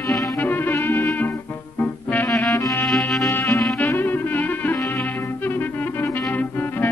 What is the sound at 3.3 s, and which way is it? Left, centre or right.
Music, left.